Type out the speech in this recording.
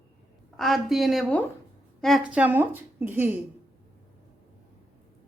আর দিয়ে নেব 1 চামচ ঘি।